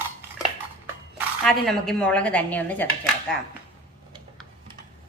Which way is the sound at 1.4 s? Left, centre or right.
Centre.